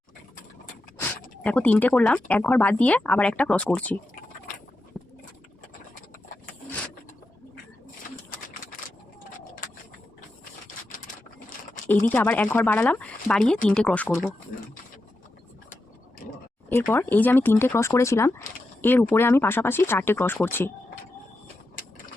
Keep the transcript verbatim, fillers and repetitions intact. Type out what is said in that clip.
দেখো তিনটে করলাম, এক ঘর বাদ দিয়ে আবার একটা ক্রস করছি। এইদিকে আবার এক ঘর বাড়ালাম, বাড়িয়ে তিনটে ক্রস করব। এরপর এই যে আমি তিনটে ক্রস করেছিলাম, এর উপরে আমি পাশাপাশি চারটে ক্রস করছি।